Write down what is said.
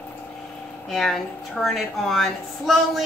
And turn it on slowly.